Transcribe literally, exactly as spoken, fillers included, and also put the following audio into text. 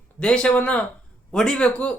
ದೇಶವನ್ನು ಒಡಿಬೇಕು.